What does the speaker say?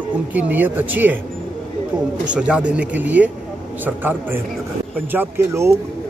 उनकी नीयत अच्छी है तो उनको सजा देने के लिए सरकार प्रयत्न करे। पंजाब के लोग।